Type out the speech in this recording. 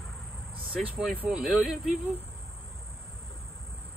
6.4 million people?